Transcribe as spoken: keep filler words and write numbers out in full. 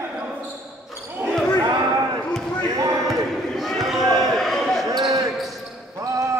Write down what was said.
Nine, eight, seven, six, five.